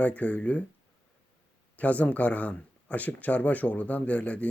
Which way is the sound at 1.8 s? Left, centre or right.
Left.